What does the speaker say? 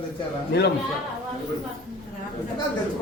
నీలం.